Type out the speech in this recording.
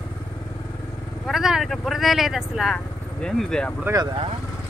బురద, ఇక్కడ బురదే లేదు అసలు. ఏంది బురద కదా?